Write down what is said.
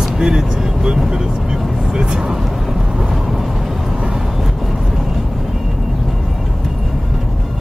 Спереди, бампер разбитый сзади.